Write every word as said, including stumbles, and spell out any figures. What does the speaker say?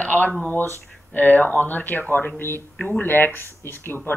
Almost honour के accordingly to lakhs इसके ऊपर।